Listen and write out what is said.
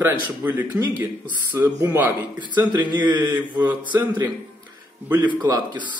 Раньше были книги с бумагой, и в центре были вкладки с